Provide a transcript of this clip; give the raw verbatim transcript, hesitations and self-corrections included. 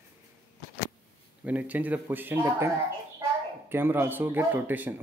When I change the position, that time camera also get rotation.